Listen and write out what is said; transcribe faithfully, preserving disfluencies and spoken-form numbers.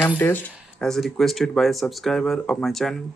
Test as requested by a subscriber of my channel.